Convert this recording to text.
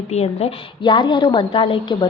ಅಂದರೆ ಯಾರ್ಯಾರು ಮಂತ್ರಾಲಯಕ್ಕೆ.